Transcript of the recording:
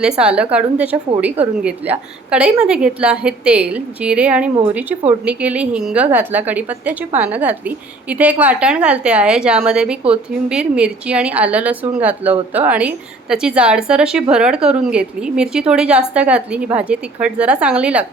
सालं काढून त्याच्या फोडी करून घेतल्या. कढईमध्ये घेतलं आहे तेल, जिरे आणि मोहरीची फोडणी केली, हिंग घातला, कढीपत्त्याची पानं घातली. इथे एक वाटण घालते आहे ज्यामध्ये मी कोथिंबीर, मिरची आणि आलं लसूण घातलं होतं आणि त्याची जाडसर अशी भरड करून घेतली. मिरची थोडी जास्त घातली, ही भाजी तिखट जरा चांगली लागते.